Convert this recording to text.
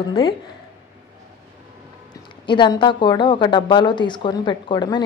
ఇదంతా కూడా ఒక డబ్బాలో తీసుకొని పెట్టుకోవడమే.